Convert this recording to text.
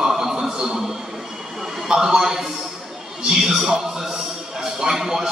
Our comfort zone. Otherwise, Jesus calls us as whitewashed.